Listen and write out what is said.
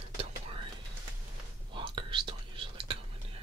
Don't worry, walkers don't usually come in here.